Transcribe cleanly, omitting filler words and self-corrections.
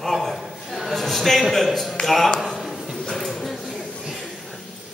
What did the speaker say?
Hange. Det is ein statement, jao.